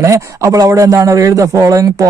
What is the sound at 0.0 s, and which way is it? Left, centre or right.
A man's voice, right.